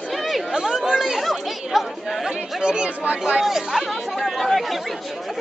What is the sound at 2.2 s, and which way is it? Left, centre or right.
Speech, right.